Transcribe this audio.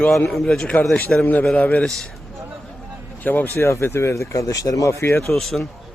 Şu an Ümreci kardeşlerimle beraberiz. Kebap ziyafeti verdik kardeşlerim. Afiyet olsun.